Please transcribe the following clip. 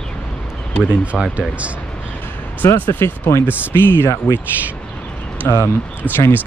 Within 5 days. So that's the fifth point, the speed at which the Chinese